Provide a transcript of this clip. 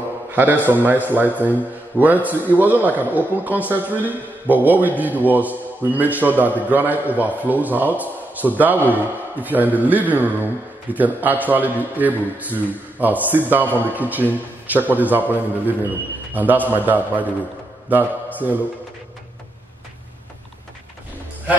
Added some nice lighting. It wasn't like an open concept really, but what we did was we made sure that the granite overflows out. So that way, if you're in the living room, you can actually be able to sit down from the kitchen, check what is happening in the living room. And that's my dad, by the way. Dad, say hello.